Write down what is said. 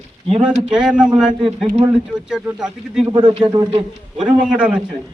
ఈరోజు కేఎన్ఎం లాంటి దిగుబడి నుంచి వచ్చేటువంటి అధిక దిగుబడి వచ్చేటువంటి వరి వంగడాలు వచ్చినాయి.